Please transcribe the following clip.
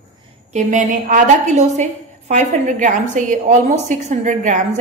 कि मैंने आधा किलो से 500 ग्राम से ये ऑलमोस्ट 600 ग्राम।